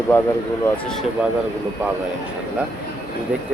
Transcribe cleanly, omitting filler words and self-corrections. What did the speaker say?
বাজারগুলো আছে সে বাজারগুলো পাবেন ইনশাল্লাহ। দেখতে।